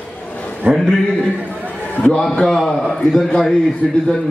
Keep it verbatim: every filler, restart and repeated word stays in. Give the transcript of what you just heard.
Henry जो आपका इधर का ही सिटीजन।